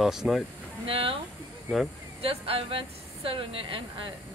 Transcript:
Last night? No. No? Just I went salon and I.